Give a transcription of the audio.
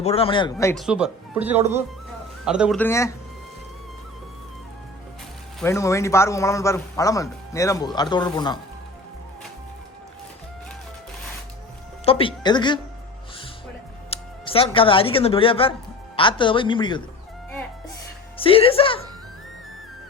போட்டா மணியாக இருக்கும். Right, super. பிடிச்சிருக்க உடுப்பு. அடுத்த கொடுத்துருங்க. வேணுங்க வேண்டி பாருங்க. மலமன் பாருங்க, மலமன் நேரம் போகுது. அடுத்த ஆர்டர் போடணும். தொப்பி எதுக்கு சார்? கதை அரிக்க தம்பி வெளியா பேர் ஆத்த போய் மீன் பிடிக்கிறது. சீரியஸா?